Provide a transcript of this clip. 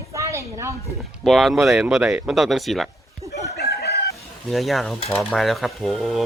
ซาเล้งน้อง บ่อันบ่ได้อันบ่ได้มันต้องจังซี่ล่ะ เนื้อย่างหอมๆมาแล้วครับผ